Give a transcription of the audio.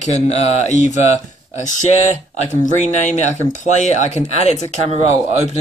Can either share, I can rename it, I can play it, I can add it to camera roll, open